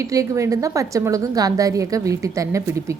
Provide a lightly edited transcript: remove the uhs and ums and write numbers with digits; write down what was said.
വീട്ടിലേക്ക് വേണ്ടുന്ന പച്ചമുളകും കാന്താരിയൊക്കെ വീട്ടിൽ തന്നെ പിടിപ്പിക്കും.